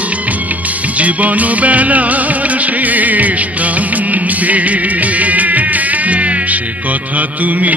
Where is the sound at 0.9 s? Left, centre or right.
Right.